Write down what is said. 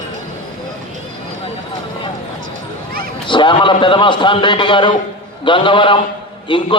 శ్యామల పెదమస్తాన్ రెడ్డి గారు గంగవరం ఇంకో.